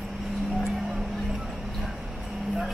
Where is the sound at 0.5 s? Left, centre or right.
Centre.